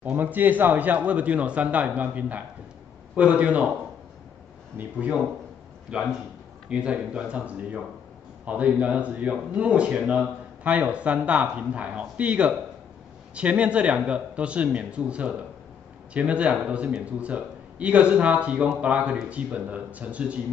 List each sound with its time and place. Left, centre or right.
0.0 s speech: right
4.7 s speech: centre